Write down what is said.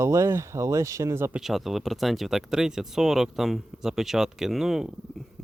Але ще не запечатали. Процентів так 30-40 там запечатки. Ну,